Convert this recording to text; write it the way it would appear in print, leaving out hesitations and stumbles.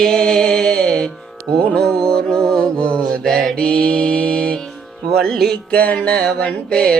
உணவுருகுதடி வள்ளிக்கணவன்.